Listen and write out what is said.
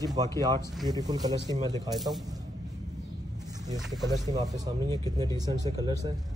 जी बाकी 8 beautiful colour scheme मैं दिखाता हूँ। ये इसके कलर स्कीम आपके सामने है, कितने डिसेंट से कलर्स हैं।